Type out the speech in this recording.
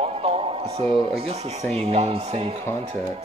So I guess the same name, same context.